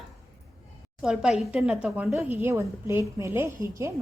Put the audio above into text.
ಸ್ವಲ್ಪ ಹಿಟ್ಟನ್ನು ತಗೊಂಡು ಹೀಗೆ ಒಂದು ಪ್ಲೇಟ್ ಮೇಲೆ ಹೀಗೆ.